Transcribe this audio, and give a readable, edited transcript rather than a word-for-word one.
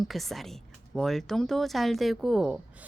핑크쌀이 월동도 잘 되고.